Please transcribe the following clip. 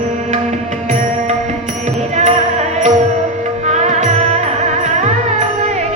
धरिला.